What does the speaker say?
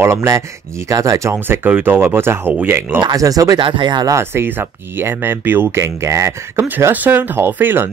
我諗呢，而家都係裝飾居多嘅，不過真係好型咯。戴上手俾大家睇下啦，42 mm 錶徑嘅。咁除咗雙陀飛輪。